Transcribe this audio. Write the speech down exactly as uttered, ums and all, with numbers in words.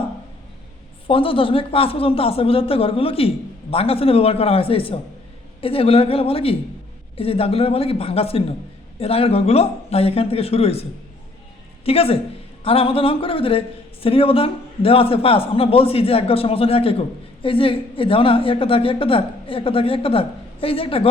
পঞ্চাশ দশমিক পাঁচ পর্যন্ত আছে বোঝাতে ঘরগুলো কি ভাঙ্গা চিহ্ন ব্যবহার করা হয়েছে। এইসব এই যে এগুলো বলে কি, এই যে দাগগুলো বলে কি ভাঙ্গা চিহ্ন, এর আগের ঘরগুলো নাই, এখান থেকে শুরু হয়েছে, ঠিক আছে। আর আমাদের অঙ্কের ভিতরে শ্রেণী ব্যবধান দেওয়া আছে পাঁচ, আমরা বলছি যে এক ঘর সমান এক একক। এই যে এই ধারণা, একটা দাগ, একটা দাগ, একটা দাগ, একটা দাগ, এই যে একটা ঘর।